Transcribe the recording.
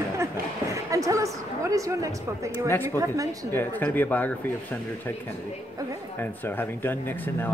And tell us, what is your next book that you have mentioned? Yeah, it's going to be a biography of Senator Ted Kennedy. Okay. And so having done Nixon, now